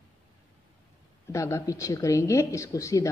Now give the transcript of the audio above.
धागा पीछे करेंगे, इसको सीधा।